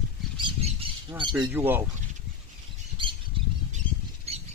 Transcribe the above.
Ah, perdi o alvo.